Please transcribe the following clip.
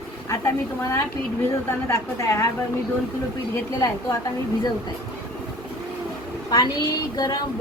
आता मी तुम्हाला पीठ भिजवताना दाखवत आहे. हा बघ, मी 2 किलो पीठ घेतलेला आहे, तो आता मी भिजवत आहे. पाणी गरम.